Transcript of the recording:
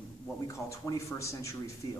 What we call 21st century feel.